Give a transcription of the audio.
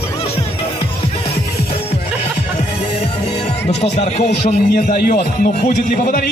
Ну что, Dark Ocean не дает. Но будет ли попадание?